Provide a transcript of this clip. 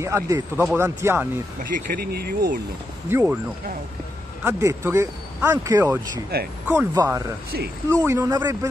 Ha detto dopo tanti anni. Ma Ceccarini di Livorno. Livorno. Ha detto che anche oggi col VAR lui non avrebbe